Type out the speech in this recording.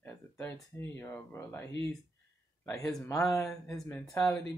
As a 13-year-old, bro. Like, he's, like, his mind, his mentality,